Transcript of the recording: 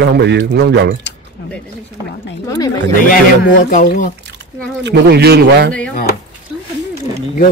Nó không bị, nó không giòn nữa. Món này Hình như nó chưa mua câu đúng không? Mua con dương qua.